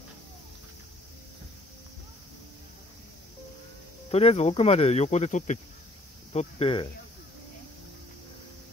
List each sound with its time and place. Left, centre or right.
4.1 s speech: centre